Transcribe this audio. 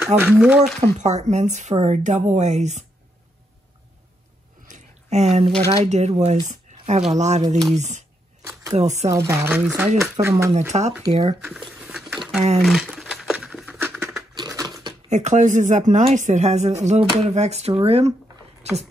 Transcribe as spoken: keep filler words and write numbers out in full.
of more compartments for double A's. And what I did was, I have a lot of these little cell batteries. I just put them on the top here, and it closes up nice. It has a little bit of extra room. Just